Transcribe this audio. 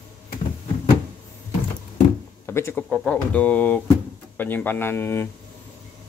Tapi cukup kokoh untuk penyimpanan.